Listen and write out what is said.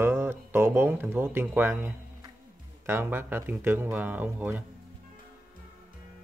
Ở tổ 4 thành phố Tuyên Quang nha. Cảm ơn bác đã tin tưởng và ủng hộ nha.